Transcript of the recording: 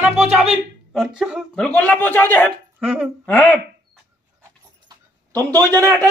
ना पहुंचाबी। अच्छा। बिल्कुल ना पहुंचाओ जे। हाँ। हाँ। तुम दो जने हटे।